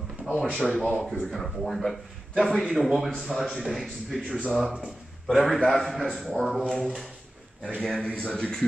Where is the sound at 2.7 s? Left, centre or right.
Centre.